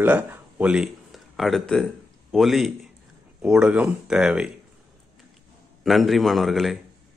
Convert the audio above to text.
ஒலி. அடுத்து ஒலி ஊடகம் தேவை. நன்றி மாணவர்களே.